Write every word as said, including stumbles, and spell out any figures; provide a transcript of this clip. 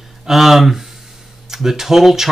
Um, the total charge.